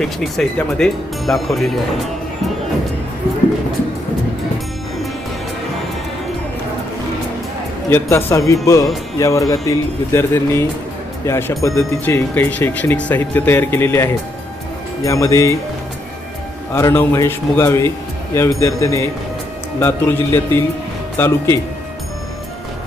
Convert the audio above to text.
शैक्षणिक साहित्यामध्ये दाखवलेले आहे. इयत्ता 6वी ब या वर्गातील विद्यार्थ्यांनी या अशा पद्धतीचे काही शैक्षणिक साहित्य तयार केलेले आहे. यामध्ये अर्णव महेश मुगावे या विद्यार्थ्याने लातूर जिल्ह्यातील तालुके.